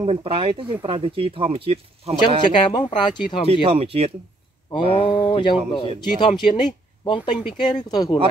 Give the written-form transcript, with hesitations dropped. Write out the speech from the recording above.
មិនប្រើទេយើងប្រើទៅជីធម្មជាតិធម្មតា អញ្ចឹងជាការបងប្រើជីធម្មជាតិ ជីធម្មជាតិ។ អូអញ្ចឹងជីធម្មជាតិនេះបងទិញពីគេឬក៏ធ្វើខ្លួន?